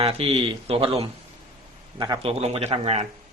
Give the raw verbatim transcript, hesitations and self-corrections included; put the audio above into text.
ที่ตัวพัดลม นะครับ ตัวพัดลมก็จะทำงาน